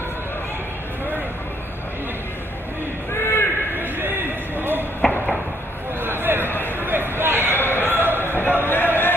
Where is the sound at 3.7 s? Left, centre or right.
Right.